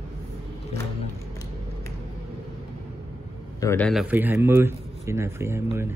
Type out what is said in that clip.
Rồi đây là phi 20, phi này phi 20 này.